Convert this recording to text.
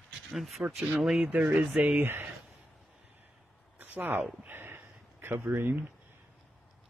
Unfortunately, there is a cloud covering.